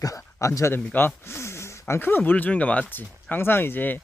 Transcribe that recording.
안 줘야 됩니까? 안 크면 물을 주는 게 맞지. 항상 이제.